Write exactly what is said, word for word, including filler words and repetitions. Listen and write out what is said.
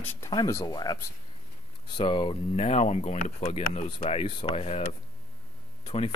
Time has elapsed. So now I'm going to plug in those values. So I have twenty-four.